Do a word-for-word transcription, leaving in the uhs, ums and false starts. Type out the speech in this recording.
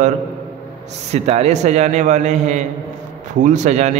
सितारे सजाने वाले हैं, फूल सजाने।